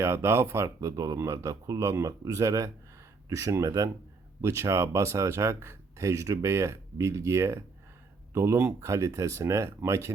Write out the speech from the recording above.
Daha farklı dolumlarda kullanmak üzere düşünmeden bıçağa basacak, tecrübeye, bilgiye, dolum kalitesine, makine.